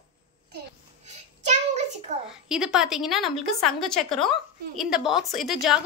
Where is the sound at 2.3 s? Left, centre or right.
Centre.